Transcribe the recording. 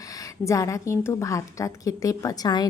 যারা কিন্তু ভাত টাত খেতে চায়।